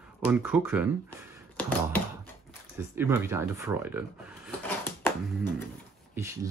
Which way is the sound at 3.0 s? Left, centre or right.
Centre.